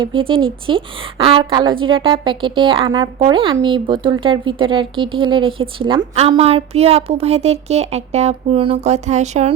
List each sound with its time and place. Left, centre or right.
0.0 s a woman's voice: right